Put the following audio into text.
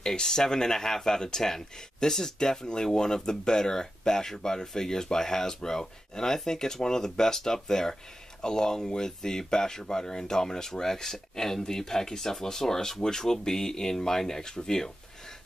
A 7.5 out of 10. This is definitely one of the better Basher Biter figures by Hasbro, and I think it's one of the best up there, along with the Basher Biter Indominus Rex and the Pachycephalosaurus, which will be in my next review.